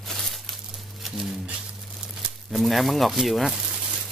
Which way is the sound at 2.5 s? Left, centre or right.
Centre.